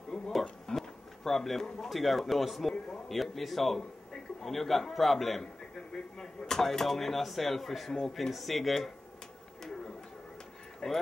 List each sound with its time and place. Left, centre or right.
0.3 s a man's voice: centre
10.8 s speech: centre